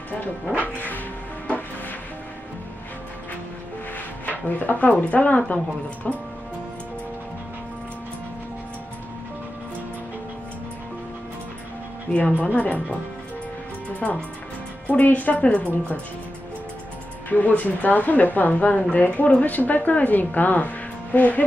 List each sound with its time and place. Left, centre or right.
0.7 s a woman's voice: left
4.3 s a woman's voice: left
12.1 s speech: left
14.0 s speech: left
14.9 s a woman's voice: left
17.3 s a woman's voice: left